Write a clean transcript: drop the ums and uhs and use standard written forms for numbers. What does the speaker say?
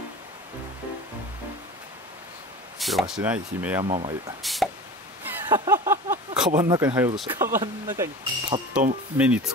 世話しない姫山眉。カバンの中に入ろうとした。カバンの中に。パッと目につ